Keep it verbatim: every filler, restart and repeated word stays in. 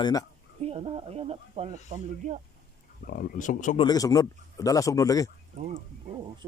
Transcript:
Na. Iya na, iya na pamligya. Sug- Sugnod lagi, sugnod. Dala sugnod lagi. Oo, oo.